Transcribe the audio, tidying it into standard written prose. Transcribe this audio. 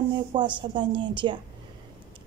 Neekwasaganye ntya?